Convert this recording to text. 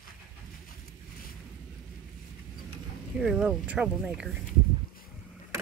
You're a little troublemaker.